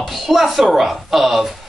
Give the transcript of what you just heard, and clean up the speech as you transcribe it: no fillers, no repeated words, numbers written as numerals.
Plethora of